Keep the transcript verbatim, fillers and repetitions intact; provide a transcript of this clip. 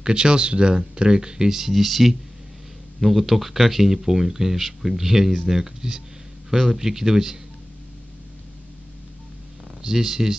Качал сюда трек A C D C. Ну вот только как, я не помню, конечно. Я не знаю, как здесь файлы перекидывать. Здесь есть.